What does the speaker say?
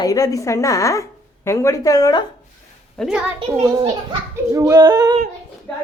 ಇರೋದಿ ಸಣ್ಣ ಹೆಂಗ್ ಹೊಡಿತಾಳೆ ನೋಡು ಅಲ್ಲಿ. ಉವ್ವ, ಉವ್ವ.